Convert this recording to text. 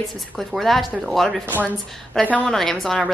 Specifically for that. There's a lot of different ones, but I found one on Amazon I really